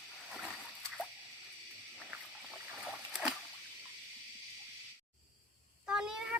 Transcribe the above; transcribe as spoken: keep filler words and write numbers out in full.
ตอนนี้นะคะ